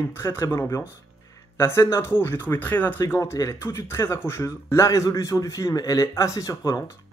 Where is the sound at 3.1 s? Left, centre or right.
Left.